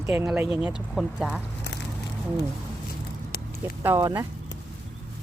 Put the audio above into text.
แกงอะไรอย่างเงี้ยทุกคนจ๋า เก็บต่อนะ